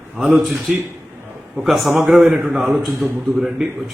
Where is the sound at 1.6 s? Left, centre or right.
Centre.